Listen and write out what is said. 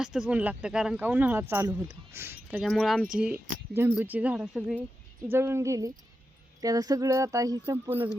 जास्तच ऊन लागतं, कारण का उन्हाळा चालू होतो. त्याच्यामुळं आमची झेंडूची झाडं सगळी जळून गेली. त्याचं सगळं आता ही संपूर्णच.